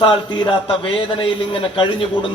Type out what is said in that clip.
തീരാത്ത വേദനയിൽ ഇങ്ങനെ കഴിഞ്ഞുകൂടുന്ന.